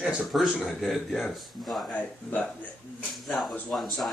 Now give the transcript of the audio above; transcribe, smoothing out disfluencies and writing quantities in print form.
As a person I did, yes. But that was one side.